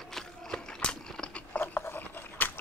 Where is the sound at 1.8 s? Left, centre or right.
Left.